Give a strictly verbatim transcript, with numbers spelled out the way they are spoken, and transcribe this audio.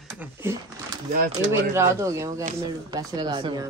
ये भाई नाराज हो गया, वो कह रहे मैंने पैसे लगा दिया।